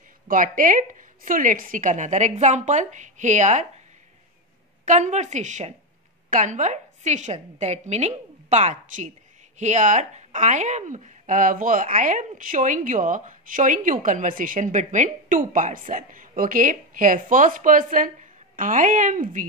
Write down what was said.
Got it? So let's take another example. Here, conversation. Conversation, that meaning baatcheet. Here I am showing you conversation between two person. Okay, here first person, I am